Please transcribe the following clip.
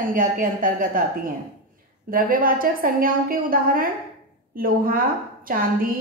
संज्ञा के अंतर्गत आती हैं। द्रव्यवाचक संज्ञाओं के उदाहरण लोहा, चांदी,